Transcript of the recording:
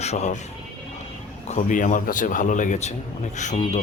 শহর খুবই আমার কাছে ভালো লেগেছে, অনেক সুন্দর।